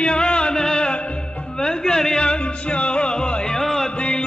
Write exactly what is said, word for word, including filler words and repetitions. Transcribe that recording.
Vegeriyan şaya.